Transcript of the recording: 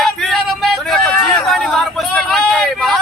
వ్యక్తి, తన యొక్క జీవితాన్ని దారపోసినటువంటి.